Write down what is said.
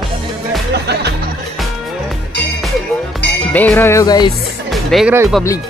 देख रहे हो गाइस, देख रहे हो पब्लिक।